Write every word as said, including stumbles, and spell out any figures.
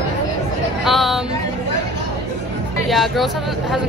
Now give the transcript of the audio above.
Um, yeah, girls haven't hasn't.